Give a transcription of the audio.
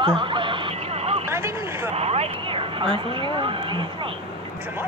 Apa?